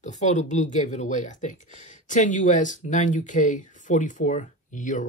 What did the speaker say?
The photo blue gave it away, I think. 10 US, 9 UK, 44 euro.